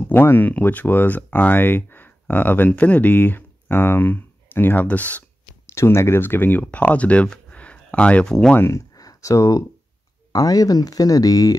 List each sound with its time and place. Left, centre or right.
0.1 s speech: left
5.7 s speech: left; by 8.4 s centre
8.5 s speech: left
8.9 s a sound: left
10.3 s speech: left